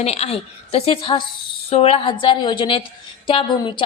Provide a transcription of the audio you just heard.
आहे. तसेच हा 16,000 योजनेत त्या भूमीच्या.